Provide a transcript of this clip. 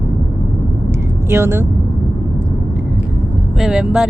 이현우? 왜 왼발이?